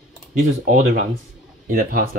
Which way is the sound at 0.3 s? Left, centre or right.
Right.